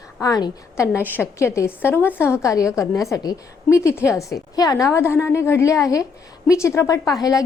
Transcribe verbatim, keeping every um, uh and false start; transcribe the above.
आणि त्यांना शक्य ते सर्व सहकार्य करण्यासाठी मी तिथे असेल. हे अनावधानाने घडले आहे. मी चित्रपट पाहायला.